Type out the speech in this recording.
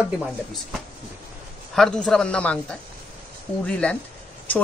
Demand है piece की, हर दूसरा बंदा मांगता है। पूरी लेंथ।